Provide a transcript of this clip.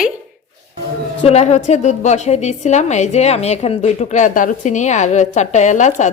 চুলায় হচ্ছে দুধ বসাই দিয়েছিলাম। এই যে আমি এখানে 2 টুকরা দারুচিনি আর 4টা এলাচ আর